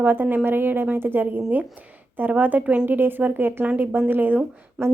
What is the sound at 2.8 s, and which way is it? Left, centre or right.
A woman's voice, right.